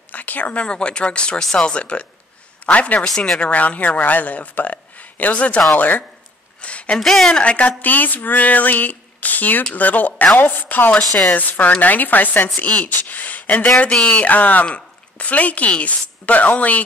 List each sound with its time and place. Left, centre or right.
0.1 s speech: left
6.6 s a woman's voice: left
7.0 s a woman's voice: centre
7.3 s speech: left
7.8 s speech: left
11.0 s a woman's voice: centre
11.3 s speech: left
12.8 s a sound: left
13.9 s a woman's voice: centre
14.2 s speech: left